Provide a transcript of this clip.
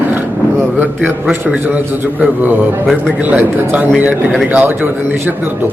व्यक्तिगत प्रश्न विचारण्याचा जो काही प्रयत्न केला आहे, त्याचा आम्ही या ठिकाणी गावाच्या वतीने निषेध करतो.